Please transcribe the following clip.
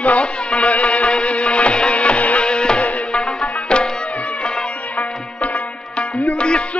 Noastre. Nu vi.